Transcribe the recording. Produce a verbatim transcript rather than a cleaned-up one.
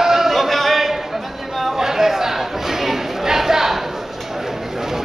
Au carré.